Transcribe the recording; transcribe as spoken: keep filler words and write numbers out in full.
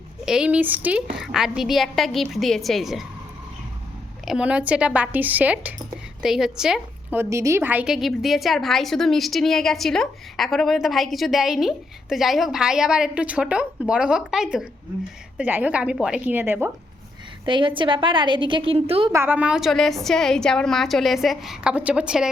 এই মিষ্টি আর দিদি একটা গিফট দিয়েছে, এই যে মনে হচ্ছে এটা বাটির সেট। তো এই হচ্ছে ওর দিদি ভাইকে গিফট দিয়েছে, আর ভাই শুধু মিষ্টি নিয়ে গেছিলো, এখনও পর্যন্ত ভাই কিছু দেয়নি। তো যাই হোক, ভাই আবার একটু ছোট, বড় হোক তাই তো। তো যাই হোক, আমি পরে কিনে দেবো। তো এই হচ্ছে ব্যাপার। আর এদিকে কিন্তু বাবা মাও চলে এসছে, এই যে আমার মা চলে এসে কাপড় চোপড় ছেড়ে।